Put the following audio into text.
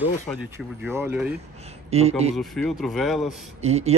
Doce, um aditivo de óleo aí. Trocamos o filtro, velas. E